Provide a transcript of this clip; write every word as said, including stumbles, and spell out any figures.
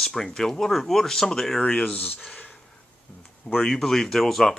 Springfield. What are what are some of the areas where you believe those opportunities?